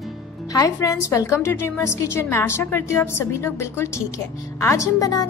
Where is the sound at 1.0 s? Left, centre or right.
Left.